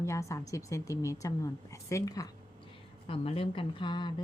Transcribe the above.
ยาว 30 เซนติเมตรจำนวน 8 เส้นค่ะ เรามาเริ่มกันค่ะ